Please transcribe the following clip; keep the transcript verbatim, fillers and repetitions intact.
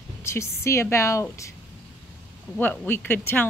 to see about what we could tell.